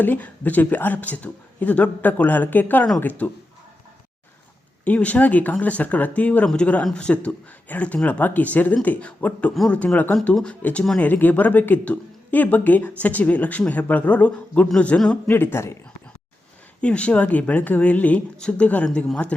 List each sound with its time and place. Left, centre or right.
0.0 s speech: left
4.9 s speech: centre
15.3 s speech: left
16.8 s speech: centre